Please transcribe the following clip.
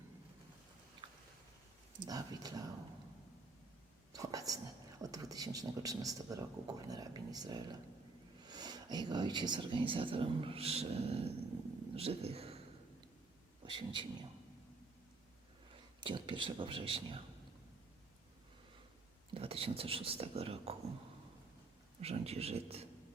Dawid Lau, obecny od 2013 roku główny rabin Izraela, a jego ojciec organizator mszy żywych w Oświęcimiu, gdzie od 1 września 2006 roku rządzi Żyd.